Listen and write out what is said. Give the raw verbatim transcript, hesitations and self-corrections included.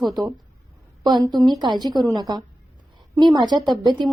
होतो. पण तुम्ही काळजी करू नका. मी माझ्या तब्येतीमुळे.